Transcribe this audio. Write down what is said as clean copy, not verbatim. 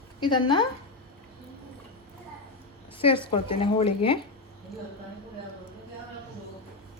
ಇದನ್ನು ಸೇರಿಸ್ಕೊಳ್ತೇನೆ ಹೋಳಿಗೆ.